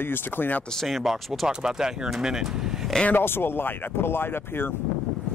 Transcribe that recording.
Use to clean out the sandbox. We'll talk about that here in a minute. And also a light. I put a light up here.